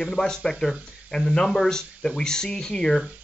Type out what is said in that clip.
Given by Spectre, and the numbers that we see here.